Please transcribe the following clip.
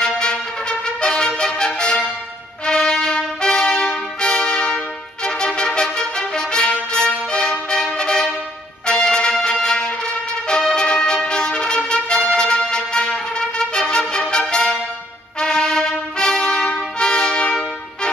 (no speech)